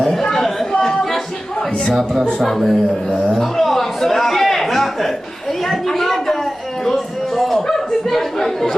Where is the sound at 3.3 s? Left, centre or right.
Centre.